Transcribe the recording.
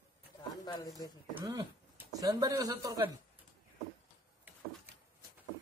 সেনবাড়ি হচ্ছে তরকারি।